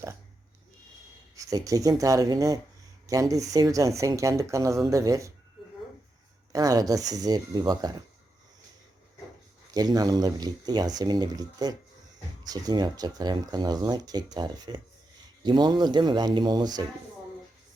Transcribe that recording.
İşte kekin tarifini kendi Sevilcan sen kendi kanalında ver. Ben arada size bir bakarım. Gelin hanımla birlikte, Yasemin'le birlikte çekim yapacaklar hem kanalına kek tarifi. Limonlu değil mi? Ben limonlu seviyorum. Limonlu.